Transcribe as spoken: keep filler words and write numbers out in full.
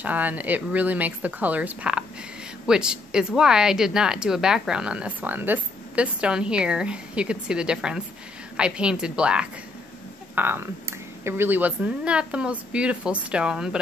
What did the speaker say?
On, it really makes the colors pop, which is why I did not do a background on this one. This, this stone here, you can see the difference. I painted black. Um, it really was not the most beautiful stone, but